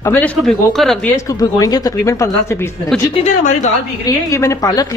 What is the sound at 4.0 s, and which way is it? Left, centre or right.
Speech, centre.